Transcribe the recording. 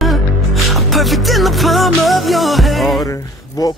और वो।